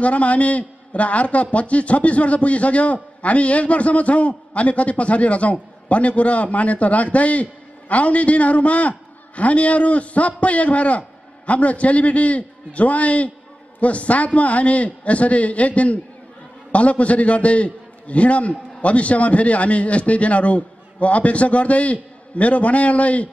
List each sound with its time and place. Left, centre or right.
0.0 s a man's voice: left